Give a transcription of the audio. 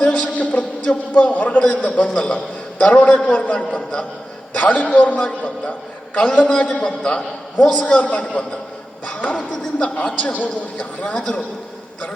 ದೇಶಕ್ಕೆ ಪ್ರತಿಯೊಬ್ಬ ಹೊರಗಡೆಯಿಂದ ಬಂದಲ್ಲ, ದರೋಡೆಕೋರನಾಗಿ ಬಂದ, ದಾಳಿಕೋರನಾಗಿ ಬಂದ, ಕಳ್ಳನಾಗಿ ಬಂದ, ಮೋಸಗಾರನಾಗಿ ಬಂದ. ಭಾರತದಿಂದ ಆಚೆ ಹೋದವರು ಯಾರಾದರೂ.